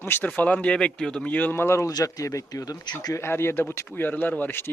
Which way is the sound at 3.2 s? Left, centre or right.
Left.